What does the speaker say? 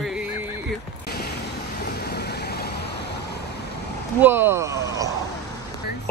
Whoa.